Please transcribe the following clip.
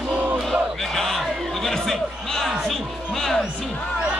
Legal. Agora sim, mais um, mais um.